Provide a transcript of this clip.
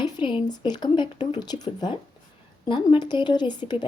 Hi friends, welcome back to Ruchi Food World. ನಾನು ಮಾಡ್ತಾ ಇರೋ ರೆಸಿಪಿ.